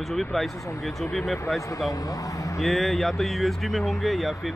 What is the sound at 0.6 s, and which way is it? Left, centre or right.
Speech, left.